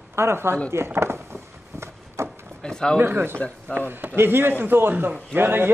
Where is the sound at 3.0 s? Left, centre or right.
Right.